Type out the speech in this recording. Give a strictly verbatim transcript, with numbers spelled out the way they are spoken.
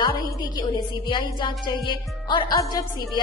रही थी कि उन्हें सीबीआई जांच चाहिए और अब जब सीबीआई।